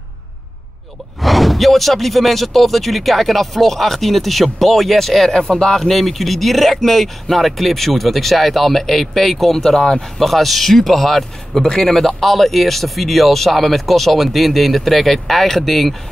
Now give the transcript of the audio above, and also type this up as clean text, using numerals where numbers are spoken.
Yo, what's up lieve mensen, tof dat jullie kijken naar vlog 18. Het is je boy Yes R en vandaag neem ik jullie direct mee naar een clipshoot. Want ik zei het al, mijn EP komt eraan. We gaan super hard. We beginnen met de allereerste video samen met Kosso en Dindin. De track heet Eigen Ding.